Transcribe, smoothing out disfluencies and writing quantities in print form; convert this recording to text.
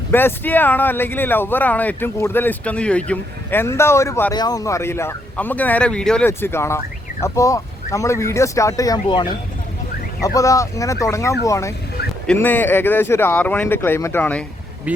Bestie ആണോ അല്ലെങ്കിൽ lover ആണോ ഏറ്റവും കൂടുതൽ ഇഷ്ടം എന്ന് ചോദിക്കും. എന്താ ഒരു പറയാമെന്നൊന്നും അറിയില്ല. നമുക്ക് നേരെ വീഡിയോയിൽ വെച്ച് കാണാം. അപ്പോൾ നമ്മൾ വീഡിയോ സ്റ്റാർട്ട് ചെയ്യാൻ പോവാണ്. അപ്പോൾ അതാ ഇങ്ങനെ തുടങ്ങാൻ പോവാണ്. ഇന്ന് ഏകദേശം ഒരു 6 മണിന്റെ ക്ലൈമറ്റ് ആണ്.